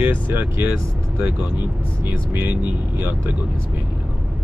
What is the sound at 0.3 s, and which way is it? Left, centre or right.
Speech, right.